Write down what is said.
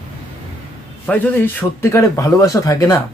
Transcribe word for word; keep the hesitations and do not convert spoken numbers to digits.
ভাই, যদি সত্যিকারে ভালোবাসা থাকে না।